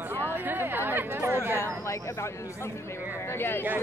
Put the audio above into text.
And like told them like about each thing that they were wearing. Yeah.